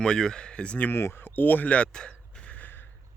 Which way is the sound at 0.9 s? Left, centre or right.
Left.